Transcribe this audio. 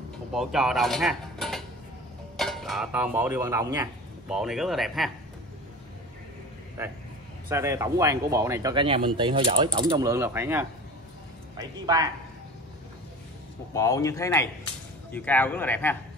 Một bộ trò đồng ha. Đó, toàn bộ đều bằng đồng nha. Bộ này rất là đẹp ha. Đây, sau đây tổng quan của bộ này cho cả nhà mình tiện theo dõi. Tổng trọng lượng là khoảng 7,3 kg. Một bộ như thế này, chiều cao rất là đẹp ha.